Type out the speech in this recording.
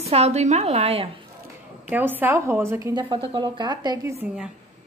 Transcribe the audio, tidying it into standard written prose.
Sal do Himalaia, que é o sal rosa, que ainda falta colocar a tagzinha.